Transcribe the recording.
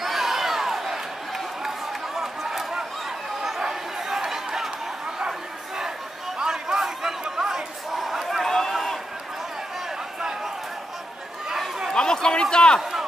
Vamos, camarita.